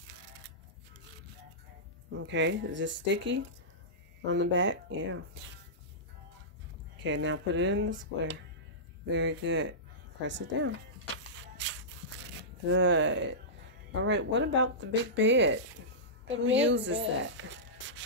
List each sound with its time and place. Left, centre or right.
2.0 s speech: right
7.0 s speech: right
9.1 s speech: right
11.3 s shuffle: right
12.6 s speech: right